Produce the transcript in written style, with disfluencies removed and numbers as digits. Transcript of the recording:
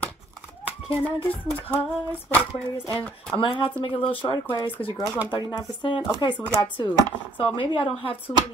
Can I get some cards for Aquarius? And I'm going to have to make it a little short, Aquarius, because your girl's on 39%. Okay, so we got two. So maybe I don't have too many.